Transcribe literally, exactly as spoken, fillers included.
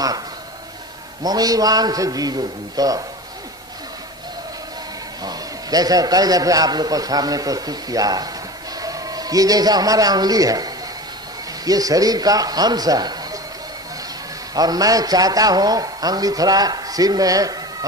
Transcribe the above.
ममैवांश जीव भूत। हाँ, जैसा कई दफे आप लोग को सामने प्रस्तुत किया, ये जैसा हमारा उंगली है, ये शरीर का अंश है, और मैं चाहता हूँ उंगली थोड़ा सिर में।